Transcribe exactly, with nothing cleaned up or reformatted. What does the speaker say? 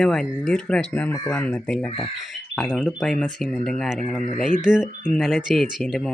വലിയൊരു പ്രശ്നം നമുക്ക് വന്നിട്ടില്ല കേട്ടോ. അതുകൊണ്ട് ഇപ്പം അതിന്മേൽ സിമെൻറ്റും കാര്യങ്ങളൊന്നുമില്ല. ഇത് ഇന്നലെ ചേച്ചീന്റെ.